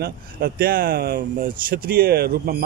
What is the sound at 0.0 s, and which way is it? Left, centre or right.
Speech, right.